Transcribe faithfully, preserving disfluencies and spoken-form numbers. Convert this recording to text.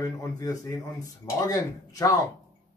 Und wir sehen uns morgen. Ciao.